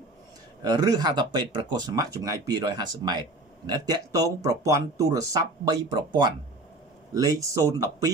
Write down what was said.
ឬហៅថាពេទ្យប្រកុសមៈ ចម្ងាយ250ម៉ែត្រណា។ តាក់ទងប្រព័ន្ធទូរស័ព្ទ3ប្រព័ន្ធ លេខ012។